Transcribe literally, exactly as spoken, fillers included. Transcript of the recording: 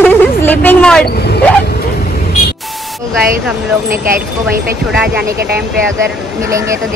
Sleeping mode. तो guys, हम लोग ने कैट्स को वहीं पे छोड़ा। जाने के टाइम पे अगर मिलेंगे तो।